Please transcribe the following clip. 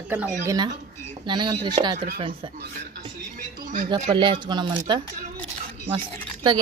ನಾವು ಉಗ್ಗಿನ ನನಗಂತೂ ಇಷ್ಟ ಆಯ್ತು ರೀ ಫ್ರೆಂಡ್ಸ್. ಈಗ ಪಲ್ಯ ಹಚ್ಕೊಳಮಂತ ಮಸ್ತಾಗಿ.